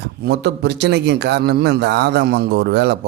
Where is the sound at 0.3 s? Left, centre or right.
Right.